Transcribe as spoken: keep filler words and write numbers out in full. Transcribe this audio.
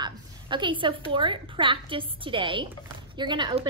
Okay, so for practice today, you're gonna open